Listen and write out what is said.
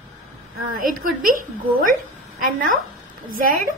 It could be gold. And now Z.